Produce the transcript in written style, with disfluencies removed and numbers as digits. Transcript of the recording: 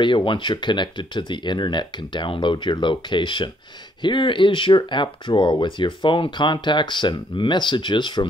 Once you're connected to the internet, can download your location. Here is your app drawer with your phone contacts and messages from